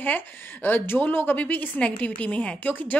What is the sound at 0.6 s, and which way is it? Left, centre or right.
Speech, left.